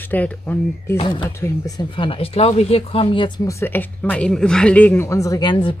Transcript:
Und die sind natürlich ein bisschen feiner. Ich glaube, hier kommen jetzt, musst du echt mal eben überlegen, unsere Gänse.